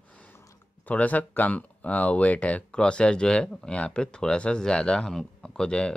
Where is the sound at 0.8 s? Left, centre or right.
Left.